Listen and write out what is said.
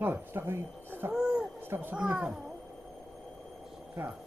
No, stop sucking your thumb. Go.